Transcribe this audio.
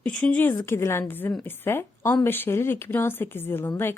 Üçüncü yazık edilen dizim ise 15 Eylül 2018 yılında.